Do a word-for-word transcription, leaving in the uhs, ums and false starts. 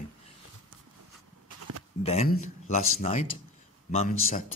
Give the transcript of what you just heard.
Then, last night, Mum sat.